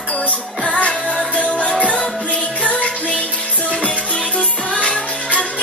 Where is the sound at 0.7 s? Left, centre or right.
Left.